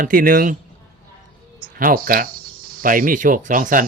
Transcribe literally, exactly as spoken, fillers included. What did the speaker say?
ที่หนึ่ง เฮากะ ไปมีโชคสองสั้น.